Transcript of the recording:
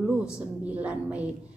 29 Mei.